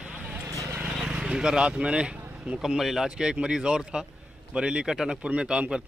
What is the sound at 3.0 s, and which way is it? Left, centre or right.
Speech, centre.